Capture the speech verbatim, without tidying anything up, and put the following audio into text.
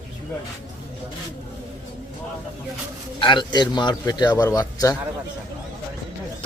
আর এর মার পেটে আবার বাচ্চা।